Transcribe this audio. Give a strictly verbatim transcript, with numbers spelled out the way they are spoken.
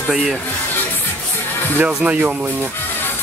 Дає для ознайомлення.